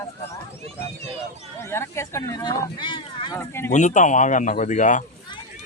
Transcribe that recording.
గుంజుతాం ఆగన్న కొద్దిగా.